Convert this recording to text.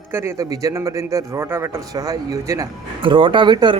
કરીએ તો બીજા નંબરની અંદર રોટાવેટર સહાય યોજના. રોટાવેટર.